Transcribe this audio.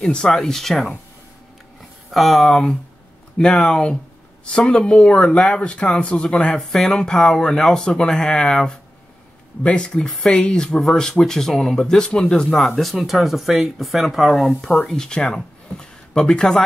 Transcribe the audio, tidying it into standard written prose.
Inside each channel. Now, some of the more lavish consoles are going to have phantom power, and they're also going to have basically phase reverse switches on them, but this one does not. This one turns the phantom power on per each channel. But because I